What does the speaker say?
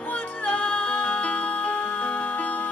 Would love.